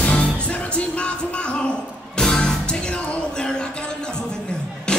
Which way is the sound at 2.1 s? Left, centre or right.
Centre.